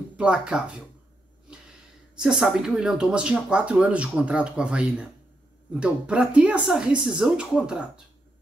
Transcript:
Implacável. Vocês sabem que o William Thomas tinha 4 anos de contrato com o Avaí, né? Então, para ter essa rescisão de contrato,